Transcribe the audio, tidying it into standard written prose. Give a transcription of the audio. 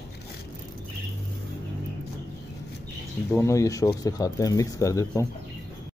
दोनों ये शौक से खाते हैं, मिक्स कर देता हूँ।